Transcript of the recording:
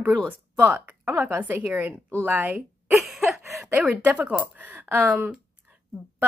Brutal as fuck. I'm not gonna sit here and lie. They were difficult.